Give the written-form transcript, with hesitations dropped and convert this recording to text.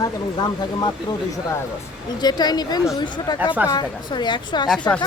এবং দাম থাকে মাত্র 200 টাকা গজ। যেটাই নেবেন 200 টাকা। 180 টাকা। সরি, 180 টাকা।